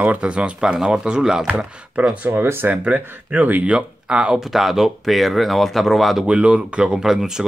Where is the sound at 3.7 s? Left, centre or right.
Centre.